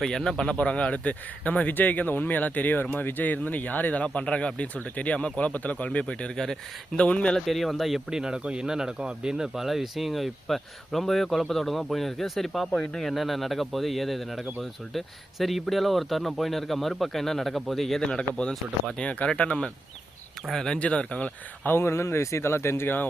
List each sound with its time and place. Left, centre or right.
0.0 s speech: centre; by 4.0 s left
4.0 s speech: left
6.3 s speech: centre
7.4 s speech: centre
18.2 s speech: centre
20.5 s speech: centre
20.7 s speech: left
21.8 s speech: left